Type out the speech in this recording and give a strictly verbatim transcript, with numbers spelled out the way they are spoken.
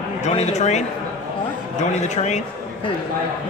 Joining the train? Huh? Joining the train? Who?